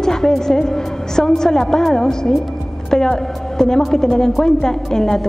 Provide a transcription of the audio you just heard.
Muchas veces son solapados, ¿sí? Pero tenemos que tener en cuenta en la